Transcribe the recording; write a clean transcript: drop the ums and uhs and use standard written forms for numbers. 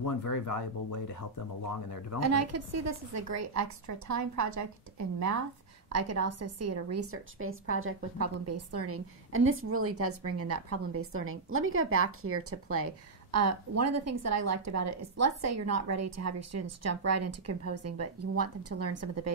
One very valuable way to help them along in their development. And I could see this as a great extra time project in math. I could also see it a research-based project with problem-based learning. And this really does bring in that problem-based learning. Let me go back here to play. One of the things that I liked about it is, let's say you're not ready to have your students jump right into composing, but you want them to learn some of the